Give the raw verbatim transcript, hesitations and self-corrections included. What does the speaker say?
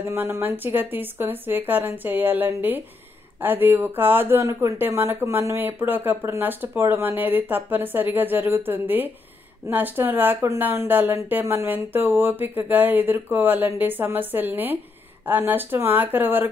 అది మనం మంచిగా తీసుకొని స్వీకారం చేయాలండి. అది కాదు అనుకుంటే మనకు మనం ఎప్పుడో ఒకప్పుడు నష్టపోవడం అనేది తప్పనిసరిగా జరుగుతుంది. నష్టం రాకుండా ఉండాలంటే మనం ఎంతో ఓపికగా ఎదుర్కోవాలండి సమస్యల్ని. ఆ నష్టం ఆఖరి వరకు.